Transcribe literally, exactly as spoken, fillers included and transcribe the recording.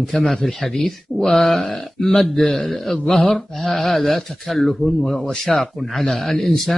كما في الحديث، ومد الظهر هذا تكلف وشاق على الإنسان.